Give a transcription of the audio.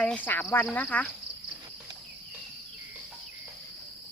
ใน3 วันนะคะ